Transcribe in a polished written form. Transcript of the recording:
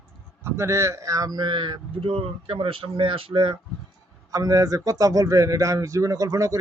আপনারে আপনি ভিডিও ক্যামেরার সামনে আসলে আপনি যে কথা বলবেন এটা আমি জীবনে কল্পনা করি।